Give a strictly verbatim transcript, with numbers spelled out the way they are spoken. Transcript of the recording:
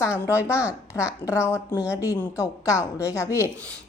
ามร้อย บาท พระรอดเนื้อดินเก่าๆเลยค่ะพี่